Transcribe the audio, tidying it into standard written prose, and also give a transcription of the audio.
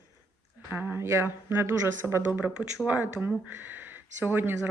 Я не дуже себе добре почуваю, тому сьогодні зроблю.